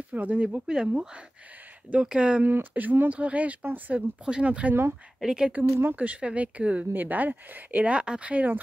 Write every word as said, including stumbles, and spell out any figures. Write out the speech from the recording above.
Il faut leur donner beaucoup d'amour. Donc euh, je vous montrerai, je pense, au prochain entraînement, les quelques mouvements que je fais avec euh, mes balles. Et là, après l'entraînement,